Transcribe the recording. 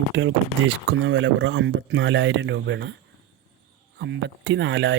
കുട്ടികൾക്ക് ഉദ്ദേശിക്കുന്ന വില വെറും 54,000 രൂപയാണ്. 54,000.